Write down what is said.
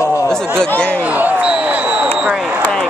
It's a good game. Great, thanks.